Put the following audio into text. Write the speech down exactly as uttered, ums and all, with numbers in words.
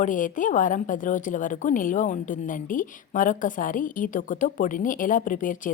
పొడి అయితే వారం పది రోజుల వరకు నిల్వ ఉంటుందండి. మరొక్కసారి ఈ తొక్కుతో పొడిని ఎలా ప్రిపేర్ చే.